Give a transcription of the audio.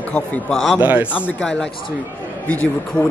Coffee, but I'm the guy who likes to video record.